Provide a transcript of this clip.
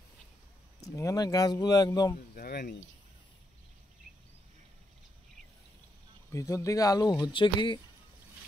এখানে গাছগুলো একদম জায়গা নেই। ভিতর দিকে আলু হচ্ছে কি।